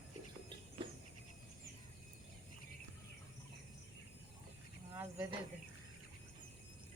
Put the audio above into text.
মাছ বেঁধেছে।